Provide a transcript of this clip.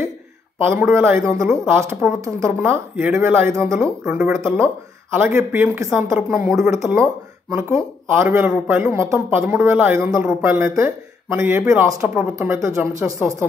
13,500, రాష్ట్ర ప్రభుత్వం తరపున 7,500 రెండు విడతల్లో, అలాగే PM Kisan తరపున 3 విడతల్లో మనకు 6,000 రూపాయలు, మొత్తం 13,500 రూపాయలనైతే మన ఏపీ రాష్ట్ర ప్రభుత్వం అయితే జమ చేస్తూ వస్తుంది.